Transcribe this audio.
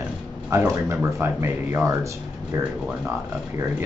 I don't remember if I've made a yards variable or not up here.